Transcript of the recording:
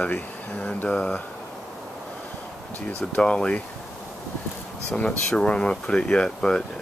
Heavy, and to use a dolly, so I'm not sure where I'm going to put it yet, but